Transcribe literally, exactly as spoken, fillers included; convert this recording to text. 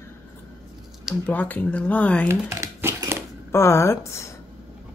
I'm blocking the line, but